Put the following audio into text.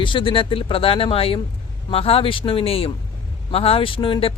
വിഷുദിനത്തിൽ പ്രധാനമായും മഹാവിഷ്ണുവിനെയും മഹാവിഷ്ണുവിന്റെ